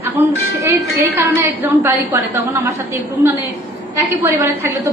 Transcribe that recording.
এখন এই কারণে যখন বাড়ি করে তখন আমার সাথে একটু মানে একই পরিবারে থাকলে তো।